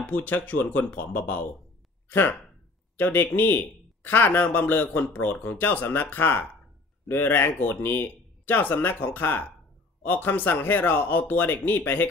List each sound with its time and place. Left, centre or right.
0.0 s speech: left